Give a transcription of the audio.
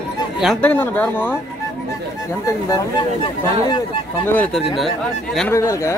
ఎంత తగ్గిందన్న బేరము? ఎంత తగ్గింది బేరం? 90,000 తగ్గిందా? 80,000కా?